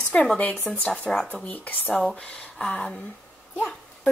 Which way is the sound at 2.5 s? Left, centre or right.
Centre.